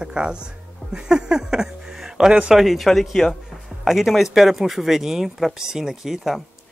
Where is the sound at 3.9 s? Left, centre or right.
Centre.